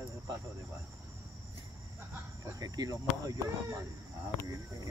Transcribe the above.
El paso de bajo. Porque aquí los mojo y yo los mando. Ah, mire.